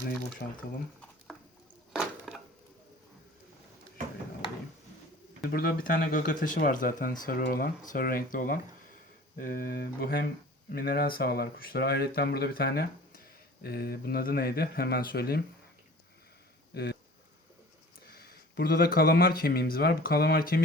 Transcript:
Neyi boşaltalım. Şöyle alayım. Burada bir tane gaga taşı var zaten, sarı olan, sarı renkli olan. Bu hem mineral sağlar kuşlara. Ayrıca burada bir tane, bunun adı neydi? Hemen söyleyeyim. Burada da kalamar kemiğimiz var. Bu kalamar kemiği